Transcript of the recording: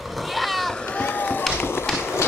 Yeah.